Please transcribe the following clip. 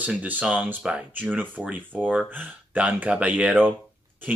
Listen to songs by June of 44, Don Caballero, King.